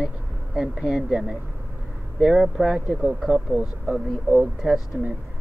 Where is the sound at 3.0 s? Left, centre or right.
Centre.